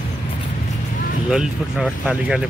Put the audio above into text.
ललितपुर नगरपालिकाले।